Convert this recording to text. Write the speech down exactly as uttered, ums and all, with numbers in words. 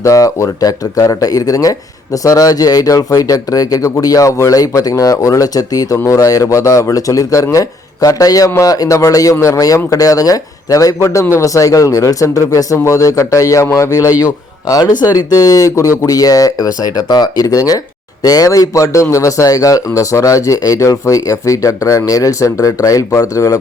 தான் ஒரு டிராக்டர் கரெக்டாக இருக்குதுங்க. இந்த Swaraj eight double five tractor கேட்கக்கூடிய விலை பார்த்தீங்கன்னா ஒரு லட்சத்தி தொண்ணூறாயிரம் ரூபாய் தான் விலை சொல்லியிருக்காருங்க. கட்டாயமாக இந்த விலையும் நிர்ணயம் கிடையாதுங்க. தேவைப்படும் விவசாயிகள் நேரில் சென்று பேசும்போது கட்டாயமாக விலையும் அனுசரித்து கொடுக்கக்கூடிய விவசாயிட்ட தான் இருக்குதுங்க. தேவைப்படும் விவசாயிகள் இந்த Swaraj eight double five FE டிராக்டரை நேரில் சென்று ட்ரையல் பார்த்துட்டு விலை.